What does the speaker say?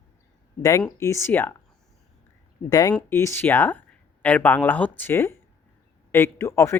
Deng ইসিয়া। Deng ইসিয়া এর বাংলা হচ্ছে একটু অপেক্ষা।